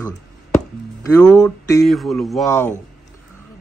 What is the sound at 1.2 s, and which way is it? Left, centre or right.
Speech, centre.